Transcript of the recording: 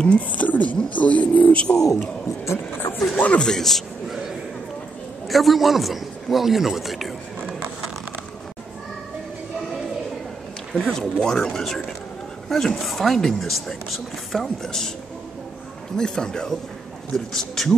130 million years old. And every one of these, every one of them, well, you know what they do. And here's a water lizard. Imagine finding this thing. Somebody found this. And they found out that it's